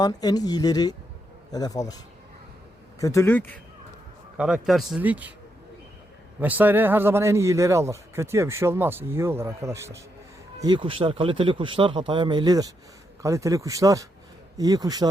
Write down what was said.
En iyileri hedef alır. Kötülük, karaktersizlik vesaire her zaman en iyileri alır. Kötüye bir şey olmaz. İyi olur arkadaşlar. İyi kuşlar, kaliteli kuşlar hataya meyillidir. Kaliteli kuşlar, iyi kuşlar.